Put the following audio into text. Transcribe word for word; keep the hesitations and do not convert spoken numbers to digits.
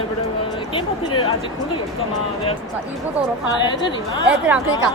게임 파티를 아직 본 적이 없잖아. 내가 진짜 이구도로 아, 가. 애들이나? 애들이랑 그러니까.